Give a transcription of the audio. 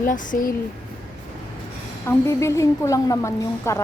Sale. Ang bibilhin ko lang naman yung.